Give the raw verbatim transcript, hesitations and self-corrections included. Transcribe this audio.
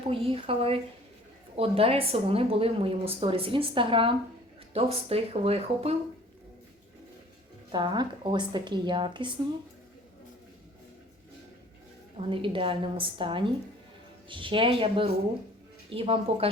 Поїхали в Одесу, вони були в моєму сторіс в Інстаграм. Хто встиг, вихопив. Так, ось такі якісні. Вони в ідеальному стані. Ще я беру і вам покажу.